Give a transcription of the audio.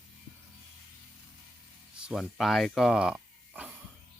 ส่วนปลายก็